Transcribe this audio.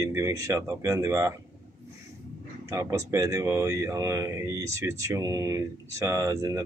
Hindi mag-shut off yan, di ba? Tapos pwede ko i-switch yung sa generator.